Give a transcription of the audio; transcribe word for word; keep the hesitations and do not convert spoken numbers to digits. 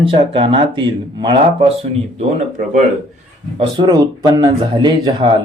कानातील मळापासून दोन प्रबळ असुर उत्पन्न झाले जहाल.